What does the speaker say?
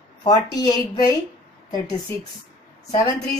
48 by 36. 7 3.